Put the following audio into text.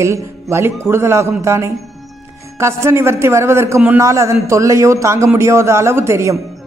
வலி கூடுதலாகும் தானே. கஷ்ட நிவர்த்தி வருவதற்கு முன்னால் அதன் தொல்லையோ தாங்க முடியாத அளவு தெரியும்.